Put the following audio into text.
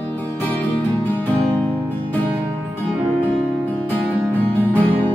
(no speech)